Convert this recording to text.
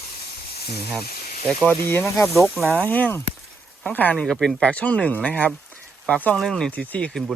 นี่ครับ แต่ก็ดีนะครับดกหนาแห้ง ข้างๆนี่ก็เป็นปากช่องหนึ่งนะครับ ปากช่องหนึ่งนี่ซีซี่ขึ้นบน